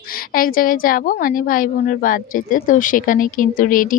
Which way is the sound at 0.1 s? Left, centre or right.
Left.